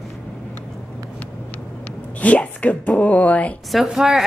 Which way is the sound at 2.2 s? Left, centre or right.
Left.